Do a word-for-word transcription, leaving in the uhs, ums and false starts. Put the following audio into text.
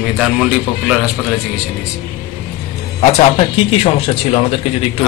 আমি ধানমন্ডি পপুলার হাসপাতালে চিকিৎসা নিয়েছি। আচ্ছা, আপনার কি কি সমস্যা ছিল আমাদেরকে যদি একটু।